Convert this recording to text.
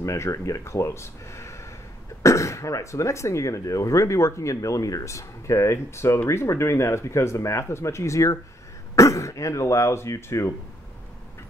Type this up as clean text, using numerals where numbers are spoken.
Measure it and get it close. All right, so the next thing you're going to do is we're going to be working in millimeters, okay? So the reason we're doing that is because the math is much easier and it allows you to